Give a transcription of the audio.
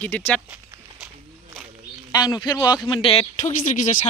गिदिर जात आं नुफेरबावाखैमोन दे, एथ' गिदिर गिदिर।